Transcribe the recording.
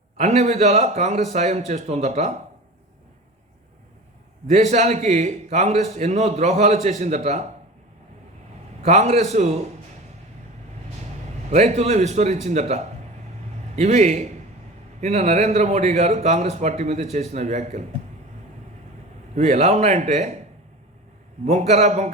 అన్ని విధాలా కాంగ్రెస్ సాయం చేస్తుందట. దేశానికి కాంగ్రెస్ ఎన్నో ద్రోహాలు చేసిందట. కాంగ్రెస్ రైతుల్ని విస్మరించిందట. ఇవి నిన్న నరేంద్ర మోడీ గారు కాంగ్రెస్ పార్టీ మీద చేసిన వ్యాఖ్యలు. ఇవి ఎలా ఉన్నాయంటే బొంకరా.